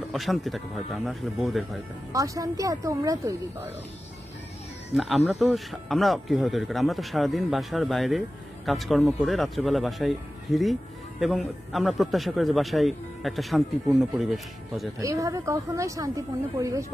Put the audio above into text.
অশান্তিটাকে ভয় পাই, আমরা আসলে বউদের ভয় পাই। অশান্তি আর তোমরা তৈরি করো। না, আমরা কিভাবে তৈরি করি? আমরা তো সারাদিন বাসার বাইরে কাজকর্ম করে রাত্রেবেলা বাসায় ফিরি এবং আমরা প্রত্যাশা করি যে বাসায় একটা শান্তিপূর্ণ পরিবেশ বজায় থাকবে। এভাবে কখনোই শান্তিপূর্ণ পরিবেশ।